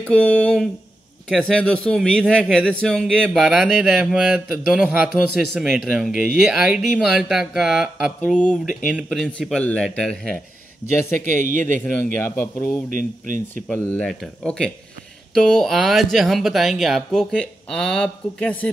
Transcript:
कैसे हैं दोस्तों? उम्मीद है खैरियत से होंगे, बारान रहमत दोनों हाथों से समेट रहे होंगे। ये आईडी माल्टा का approved in principle letter है, जैसे कि ये देख रहे होंगे आप, approved in principle letter. Okay, तो आज हम बताएंगे आपको कि आपको कैसे।